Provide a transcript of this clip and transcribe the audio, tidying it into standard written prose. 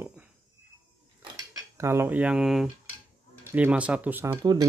Kalau yang 511